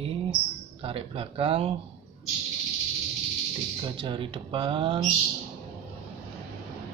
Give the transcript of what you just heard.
Tarik belakang, 3 jari depan.